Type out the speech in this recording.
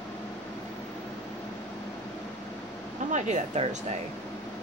I might do that Thursday.